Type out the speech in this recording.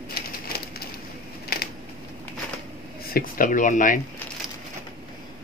6119.